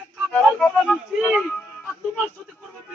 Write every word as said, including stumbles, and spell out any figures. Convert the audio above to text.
কাপড় পরা মুচি, আর তোমার সাথে করবো।